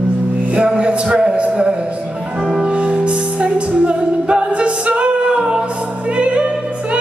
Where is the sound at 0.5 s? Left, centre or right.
Right.